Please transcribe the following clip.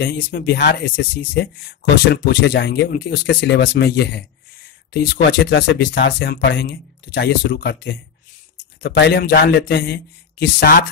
हैं। इसमें बिहार एसएससी से क्वेश्चन पूछे जाएंगे, उनके उसके सिलेबस में ये है, तो इसको अच्छी तरह से विस्तार से हम पढ़ेंगे। तो चाहिए शुरू करते हैं। तो पहले हम जान लेते हैं कि 7।